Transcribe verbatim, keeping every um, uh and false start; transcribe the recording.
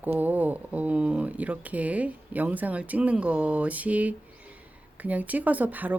어, 이렇게 영상을 찍는 것이 그냥 찍어서 바로.